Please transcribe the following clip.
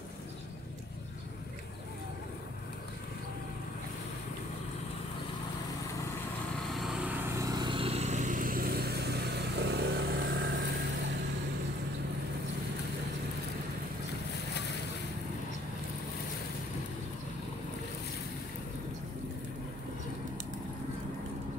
(no speech)